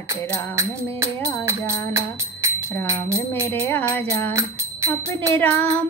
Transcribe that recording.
राम मेरे आ जाना, राम मेरे आ जाना। अपने राम।